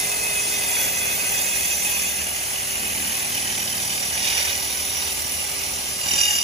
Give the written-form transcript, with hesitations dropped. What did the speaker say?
(no speech)